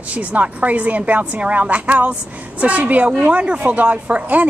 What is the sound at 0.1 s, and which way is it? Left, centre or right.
Speech, right.